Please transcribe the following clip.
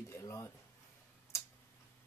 A lot.